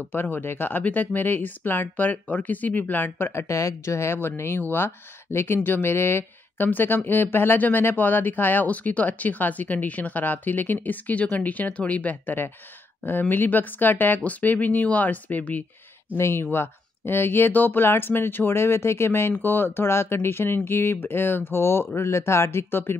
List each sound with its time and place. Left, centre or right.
0.1 s speech: left
3.4 s speech: left
16.2 s speech: left
18.6 s speech: left